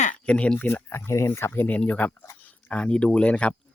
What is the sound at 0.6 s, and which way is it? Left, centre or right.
A woman's voice, left.